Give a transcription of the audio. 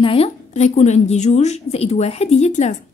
هنايا غيكونوا عندي جوج زائد واحد هي ثلاثة.